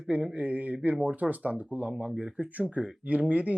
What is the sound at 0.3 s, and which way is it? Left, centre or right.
Speech, right.